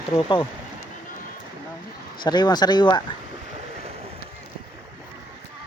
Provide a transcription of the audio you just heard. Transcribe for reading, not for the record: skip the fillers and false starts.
Tropa oh. Sariwa sariwa.